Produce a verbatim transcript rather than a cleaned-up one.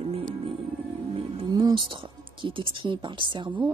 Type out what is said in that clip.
le, le, le monstre qui est exprimé par le cerveau.